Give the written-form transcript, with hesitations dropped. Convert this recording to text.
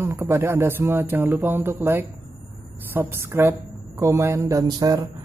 Kepada Anda semua, jangan lupa untuk like, subscribe, komen, dan share.